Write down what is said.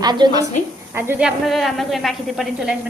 আর যদি আপনারা রান্না করে না খেতে পারেন, চলে আসবেন।